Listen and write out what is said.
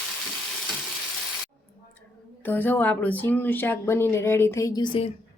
તો જો, આપણું સિંગનું શાક બનીને રેડી થઈ ગયું છે.